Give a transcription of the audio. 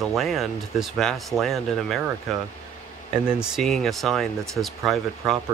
The land, this vast land in America, and then seeing a sign that says private property.